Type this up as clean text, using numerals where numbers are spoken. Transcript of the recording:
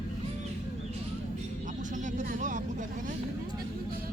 আপুর সঙ্গে একটা তোলো, আপু দেখবে না।